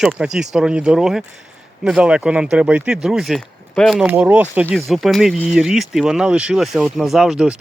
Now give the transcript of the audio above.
На тій стороні дороги. Недалеко нам треба йти. Друзі, певно, мороз тоді зупинив її ріст, і вона лишилася от назавжди ось.